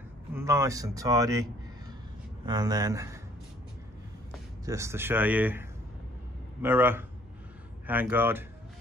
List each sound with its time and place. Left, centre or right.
0.3 s speech: centre
4.6 s speech: centre